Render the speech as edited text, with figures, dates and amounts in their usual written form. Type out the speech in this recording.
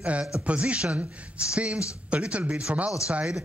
Position seems a little bit from outside.